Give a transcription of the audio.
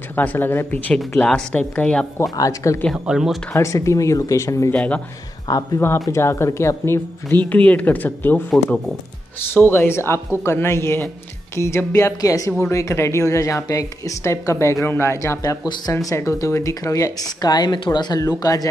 अच्छा खासा लग रहा है, पीछे ग्लास टाइप का ही आपको आजकल के ऑलमोस्ट हर सिटी में ये लोकेशन मिल जाएगा। आप भी वहाँ पे जा करके अपनी रिक्रिएट कर सकते हो फ़ोटो को। सो गाइज़, आपको करना ये है कि जब भी आपकी ऐसी फ़ोटो एक रेडी हो जाए जहाँ पे एक इस टाइप का बैकग्राउंड आए, जहाँ पे आपको सनसेट होते हुए दिख रहा हो या स्काई में थोड़ा सा लुक आ जाए।